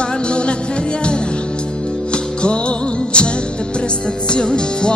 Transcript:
Fanno una carriera con certe prestazioni.